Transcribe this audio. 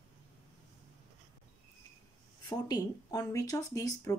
14. On which of these